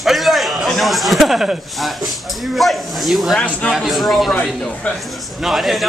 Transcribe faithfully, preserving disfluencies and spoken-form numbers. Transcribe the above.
Are you ready? Uh, Fight! You let me grab you Brass knuckles are all right, though. No, I didn't.